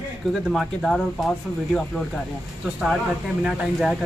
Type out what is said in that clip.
क्योंकि धमाकेदार और powerful video upload कर रहे हैं। तो स्टार्ट करते हैं बिना टाइम ज़ाया।